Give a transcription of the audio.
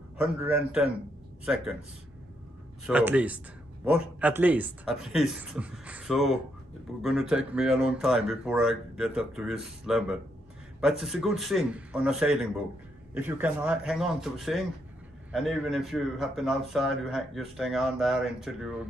110 seconds. So at least. What? At least. At least. So it's going to take me a long time before I get up to his level. But it's a good thing on a sailing boat. If you can hang on to a thing, and even if you happen outside, you just hang on there until you